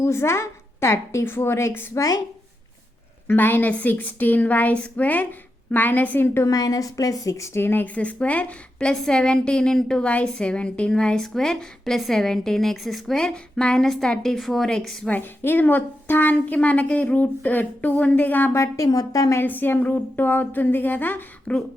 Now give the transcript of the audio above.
Za 34xy minus 16y square minus into minus plus 16x square plus 17 into y 17y square plus 17x square minus 34xy. ఇది మొత్తానికి మనకి root two ఉంది కాబట్టి మొత్తం LCM root two అవుతుంది కదా.